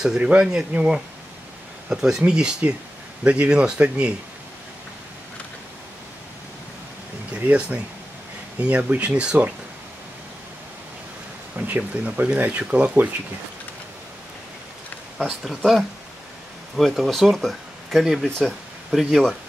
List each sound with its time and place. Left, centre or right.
0.0 s speech: centre
8.5 s speech: right
11.5 s speech: right
15.2 s speech: centre